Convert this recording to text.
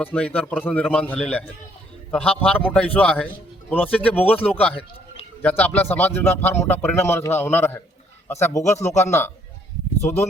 प्रश्न, इतर प्रश्न निर्माण झालेले आहेत. तर हा फार मोठा इश्यू आहे. म्हणून असे जे बोगस लोक आहेत, ज्याचा आपल्या समाज जीवनात फार मोठा परिणाम होणार आहे, अशा बोगस लोकांना शोधून.